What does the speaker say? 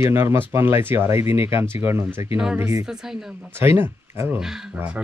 यो नर्भसपनलाई चाहिँ हराइदिने काम चाहिँ गर्नुहुन्छ किनभनेदेखि छैन। हो।